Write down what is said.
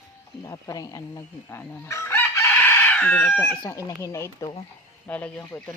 Wala pa rin ano na. And then itong isang inahin na ito, lalagyan ko ito.